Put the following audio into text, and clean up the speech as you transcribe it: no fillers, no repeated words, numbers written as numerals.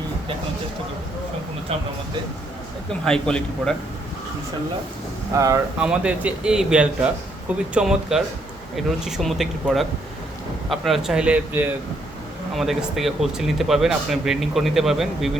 দেখানোর চেষ্টা করব। সম্পূর্ণ চামড়ার মধ্যে একদম high quality product ইনশাল্লাহ। আর আমাদের যে এই বেল্টটা খুবই চমৎকার, এটা হচ্ছে সম্মত একটি প্রোডাক্ট। আপনারা চাইলে আমাদের কাছ থেকে হোলসেল নিতে পারবেন, আপনার ব্র্যান্ডিং করে নিতে পারবেন বিভিন্ন।